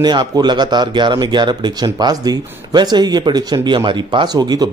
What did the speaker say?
ने आपको लगातार 11 में 11 प्रेडिक्शन पास दी, वैसे ही ये प्रेडिक्शन भी हमारी पास होगी। तो।